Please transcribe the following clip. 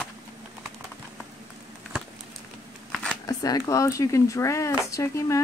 A Santa Claus you can dress. Check him